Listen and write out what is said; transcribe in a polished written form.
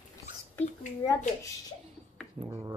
Speak rubbish.